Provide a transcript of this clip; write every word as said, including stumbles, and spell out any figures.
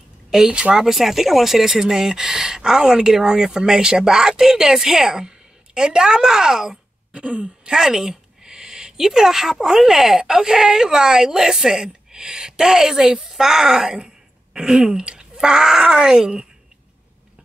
H. Robertson. I think I want to say that's his name. I don't want to get the wrong information, but I think that's him. And Damo, honey, you better hop on that, okay? Like, listen, that is a fine, fine.